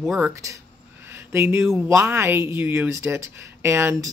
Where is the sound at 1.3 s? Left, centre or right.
Right.